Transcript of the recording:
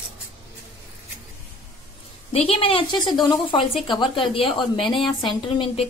देखिए मैंने अच्छे से दोनों को फॉइल से कवर कर दिया है और मैंने यहाँ सेंटर में इन पे